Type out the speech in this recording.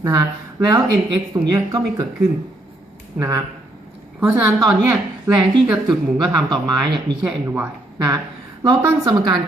นะฮะแล้ว nx ตรงนี้ก็ไม่เกิดขึ้น นะฮะ เพราะฉะนั้นตอนนี้แรงที่กระจุดหมุนกระทำต่อไม้เนี่ยมีแค่ ny นะเราตั้งสมการ